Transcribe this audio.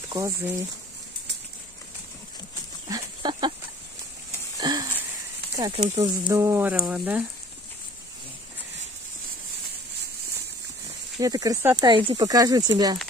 Козы. Как им тут здорово, да? Это красота, иди покажу тебя.